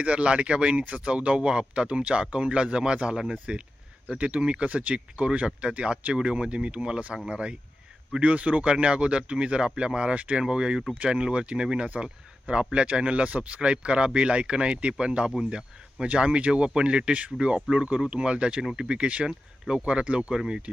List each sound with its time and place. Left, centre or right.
0.0 s speech: right
4.4 s speech: centre
4.7 s speech: right